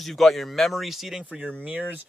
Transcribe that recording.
You've got your memory seating for your mirrors.